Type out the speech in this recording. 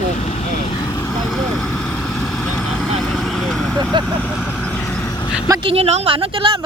มากินอยู่หน้องหวานน้องเจริญ